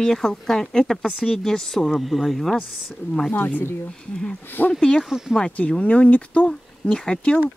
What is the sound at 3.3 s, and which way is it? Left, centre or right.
Speech, left.